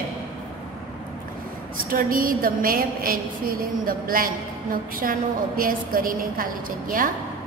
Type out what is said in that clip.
Study the map and fill in the blank. નકશાનો અભ્યાસ કરીને ખાલી જગ્યા.